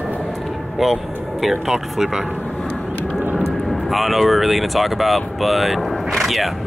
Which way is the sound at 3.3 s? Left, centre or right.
Centre.